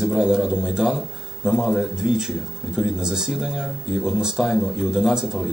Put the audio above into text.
Зібрали Раду Майдану. Ми мали двічі відповідне засідання, і одностайно і 11, і